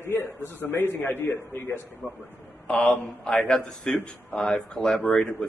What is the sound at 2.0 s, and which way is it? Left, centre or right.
Speech, left.